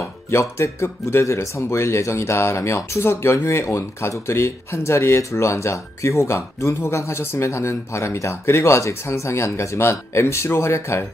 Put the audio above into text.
역대급 무대들을 선보일 예정이다 라며 추석 연휴에 온 가족들이 한자리에 둘러앉아 귀호강, 눈호강 하셨으면 하는 바람이다. 그리고 아직 상상이 안 가지만 MC로 활약할